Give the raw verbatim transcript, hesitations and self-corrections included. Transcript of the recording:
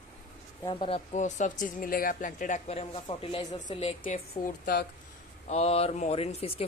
यहाँ पर आपको सब चीज़ मिलेगा, प्लांटेड एक्वेरियम का फर्टिलाइजर से लेके फूड तक और मोरिन फिश के।